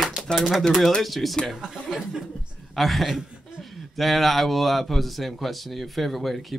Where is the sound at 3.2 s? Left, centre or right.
Centre.